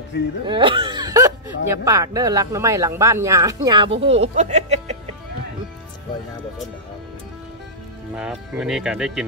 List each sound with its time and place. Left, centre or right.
0.5 s speech: centre
8.2 s speech: centre